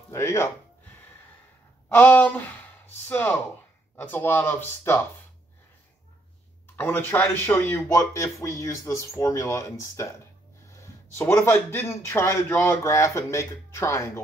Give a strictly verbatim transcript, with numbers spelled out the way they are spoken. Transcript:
There you go. Um, so that's a lot of stuff. I want to try to show you what if we use this formula instead. So what if I didn't try to draw a graph and make a triangle?